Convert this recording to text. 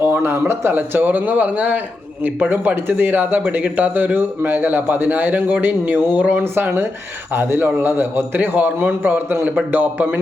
നമ്മുടെ തലച്ചോറെന്ന് പറഞ്ഞാൽ ഇപ്പോഴും പഠിച്ചു തീരാത്ത പിടികിട്ടാത്ത ഒരു മേഖല. 10,000 കോടി ന്യൂറോൺസാണ് അതിലുള്ളത്. ഒത്തിരി ഹോർമോൺ പ്രവർത്തനങ്ങൾ, ഇപ്പോൾ ഡോപ്പമിൻ.